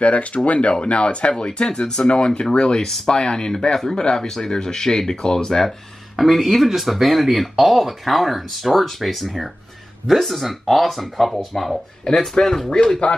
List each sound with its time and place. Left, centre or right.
0.0 s speech: left; by 5.7 s centre
6.1 s speech: centre
12.0 s speech: centre